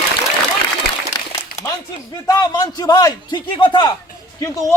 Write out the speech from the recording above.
মানছি পিতা, মানছি ভাই, ঠিকই কথা, কিন্তু।